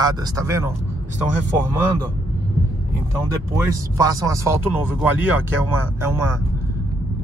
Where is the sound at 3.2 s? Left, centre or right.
Centre.